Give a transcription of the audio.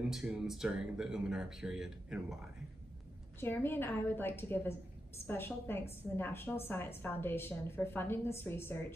Tombs during the Umanar period and why. Jeremy and I would like to give a special thanks to the National Science Foundation for funding this research.